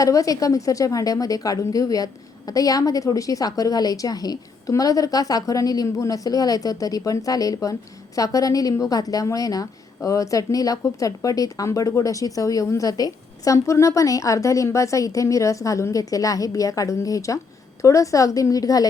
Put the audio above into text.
सर्वच एका मिक्सरच्या भांड्यामध्ये काढून घेऊयात. आता यामध्ये थोडीशी साखर घालायची आहे. तुम्हाला जर का साखर आणि लिंबू नसेल घालायचं तरी पण चालेल, पण साखर आणि लिंबू घातल्यामुळे ना चटणीला खूप चटपटीत आंबटगोड अशी चव येऊन जाते. संपूर्णपणे अर्ध्या लिंबाचा इथे मी रस घालून घेतलेला आहे, बिया काढून घ्यायच्या. थोडंसं अगदी मीठ घालायचं.